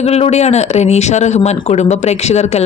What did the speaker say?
ിലൂടെയാണ് റെനീഷ റഹ്മാൻ കുടുംബ പ്രേക്ഷകർക്കെല്ലാം.